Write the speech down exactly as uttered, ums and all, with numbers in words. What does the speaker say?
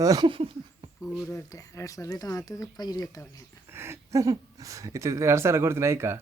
ಪೂರ ಎರಡು ಸಾವಿರ ಆತದ ಪಜಿರಿ ಎತ್ತವನೆ. ಇತ್ತೆ ಎರಡು ಸಾವಿರ ಕೊಡ್ತೀನಿ ಐಕ.